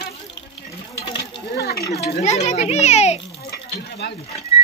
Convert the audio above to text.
ये।